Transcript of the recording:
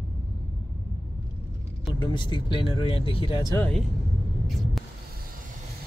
Domestic प्लेनहरू यहाँ देखिरहेछ है।